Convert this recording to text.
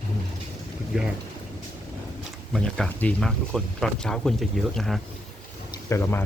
สุดยอด บรรยากาศดีมากทุกคน ตอนเช้าคนจะเยอะนะฮะ แต่เรามา